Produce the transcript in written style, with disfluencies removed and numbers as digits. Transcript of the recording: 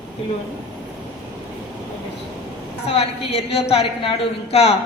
పిలువను. వాస్తవానికి 8వ తారీఖు నాడు ఇంకా.